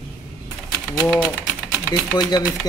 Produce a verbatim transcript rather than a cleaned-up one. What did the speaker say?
वो डिस्कोइल जब इसके।